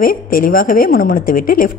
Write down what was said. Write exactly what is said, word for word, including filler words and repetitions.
தெளிவாகவே முணுமுணுத்துவிட்டு லிஃப்ட்.